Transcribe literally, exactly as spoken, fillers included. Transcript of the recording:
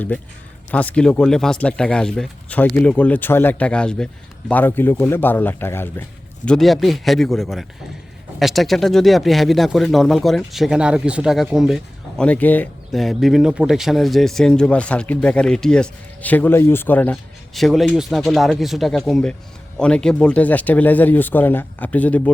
আসবে। পাঁচ কিলো করলে পাঁচ লাখ টাকা আসবে, ছয় কিলো করলে ছয় লাখ টাকা আসবে, বারো কিলো করলে বারো লাখ টাকা আসবে, যদি আপনি হেভি করে করেন। স্ট্রাকচারটা যদি আপনি হেভি না করে নর্মাল করেন, সেখানে আরও কিছু টাকা কমবে। অনেকে বিভিন্ন প্রোটেকশানের যে change over, circuit breaker, A T S, সেগুলো ইউজ করে না, সেগুলো ইউজ না করলে আরও কিছু টাকা কমবে। অনেকে voltage stabiliser use করে না, আপনি যদি।